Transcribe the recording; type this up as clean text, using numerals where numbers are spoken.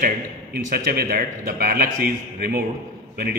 In such a way that the parallax is removed when it